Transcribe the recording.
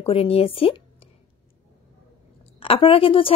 করে নিয়েছি। আপনারা কিন্তু